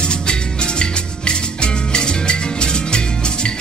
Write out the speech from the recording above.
(no speech)